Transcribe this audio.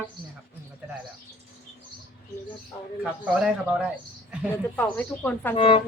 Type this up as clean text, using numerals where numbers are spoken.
เนี่ยครับมันก็จะได้แล้ว อนุญาตเป่าได้ไหม ครับเป่าได้ครับเป่าได้ เดี๋ยวจะเป่าให้ทุกคนฟัง.